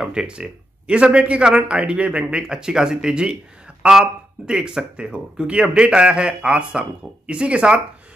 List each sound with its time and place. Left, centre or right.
0.0 s speech: centre